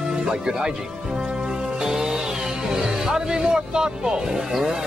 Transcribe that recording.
Like good hygiene. How to be more thoughtful.